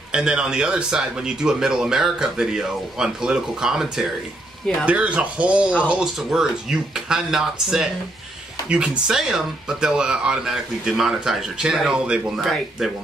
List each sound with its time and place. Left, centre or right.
0.1 s speech: centre
4.8 s speech: centre